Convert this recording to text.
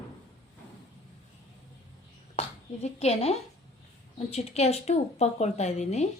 ಇದಕ್ಕೇನೆ ಒಂದು ಚಿಟಿಕೆಯಷ್ಟು ಉಪ್ಪು ಹಾಕ್ಕೊಳ್ತಾ ಇದ್ದೀನಿ.